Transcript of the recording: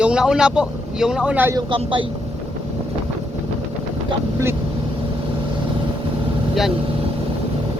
Yung nauna po, yung nauna yung kampay. Kablit. Yan.